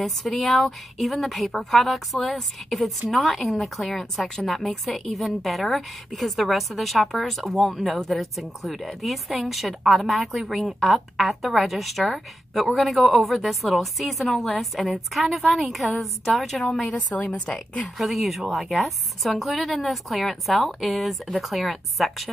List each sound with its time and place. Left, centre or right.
0.0 s a woman's voice: centre
16.9 s a woman's voice: left
17.8 s a woman's voice: centre